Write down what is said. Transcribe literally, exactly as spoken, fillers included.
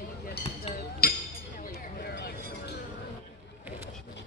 You get the.